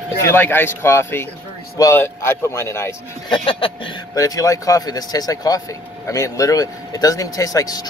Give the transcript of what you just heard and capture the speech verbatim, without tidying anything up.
If you like iced coffee, well, I put mine in ice. But if you like coffee, this tastes like coffee. I mean, literally, it doesn't even taste like